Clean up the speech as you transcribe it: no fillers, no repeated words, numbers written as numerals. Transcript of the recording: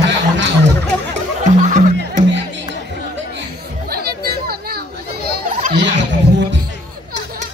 เอา แบบนี้ก็พูดได้เนี่ย อีอาจจะพูด